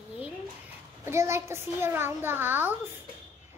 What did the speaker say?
Would you like to see around the house?